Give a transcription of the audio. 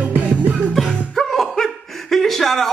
Come on. He just shouted.